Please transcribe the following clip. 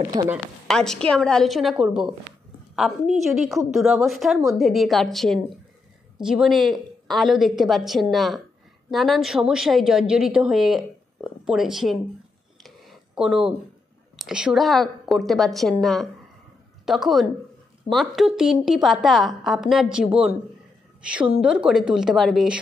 প্রার্থনা। আজকে আমরা আলোচনা করব, আপনি যদি খুব দুরবস্থার মধ্যে দিয়ে কাটছেন, জীবনে আলো দেখতে পাচ্ছেন না, নানান সমস্যায় জর্জরিত হয়ে পড়েছেন, কোনো সুরাহা করতে পারছেন না, তখন মাত্র 3টি পাতা আপনার জীবন সুন্দর করে তুলতে পারবে।